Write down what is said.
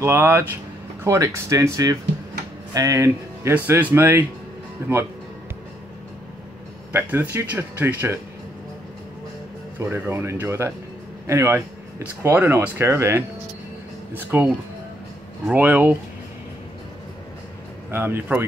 Large, quite extensive, and yes, there's me with my Back to the Future t-shirt. Thought everyone would enjoy that. Anyway, it's quite a nice caravan. It's called Royal. You've probably